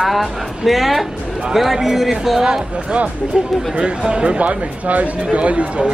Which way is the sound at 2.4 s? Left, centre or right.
Right.